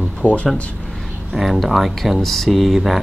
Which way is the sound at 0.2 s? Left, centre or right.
Left.